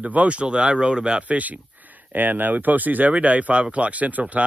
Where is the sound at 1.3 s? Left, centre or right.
Right.